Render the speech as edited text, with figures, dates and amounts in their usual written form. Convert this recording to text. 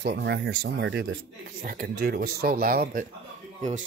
Floating around here somewhere, dude. This fucking dude, it was so loud, but it was.